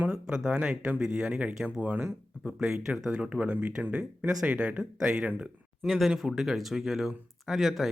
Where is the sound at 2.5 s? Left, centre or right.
Centre.